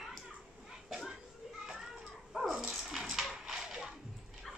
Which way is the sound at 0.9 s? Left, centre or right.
Centre.